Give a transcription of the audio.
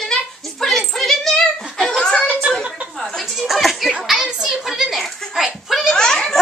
In there. Just put it in there, and we'll turn it into a. Wait, did you put it? I didn't see you put it in there. All right, put it in there.